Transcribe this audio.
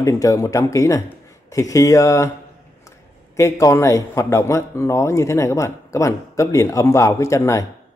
Điện trở 100 kg này. Thì khi cái con này hoạt động á, nó như thế này các bạn. Các bạn cấp điện âm vào cái chân này.